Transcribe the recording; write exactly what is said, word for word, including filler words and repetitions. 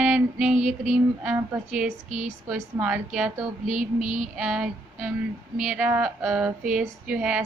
मैंने ये cream purchase की, इसको इस्तेमाल किया तो बिलीव मी, मेरा फेस जो है।